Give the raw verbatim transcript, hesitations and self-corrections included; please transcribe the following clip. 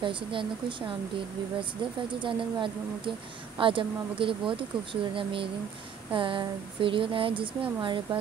Fashion channel खुश आमदीद। Viewers, fashion channel में आज हम के आज हम आपके लिए बहुत ही खूबसूरत अमेजिंग वीडियो लाए हैं, जिसमें हमारे पास।